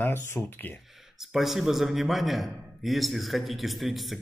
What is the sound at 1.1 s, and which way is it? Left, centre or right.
A man's voice, centre.